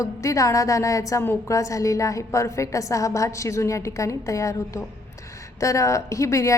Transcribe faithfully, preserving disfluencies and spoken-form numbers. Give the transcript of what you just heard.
अगदी दाणा दाणा याचा मोकळा झालेला आहे. परफेक्ट असा हा भात शिजून या ठिकाणी तयार होतो. तर ही बिर्याणी.